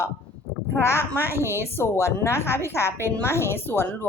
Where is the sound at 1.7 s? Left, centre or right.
Left.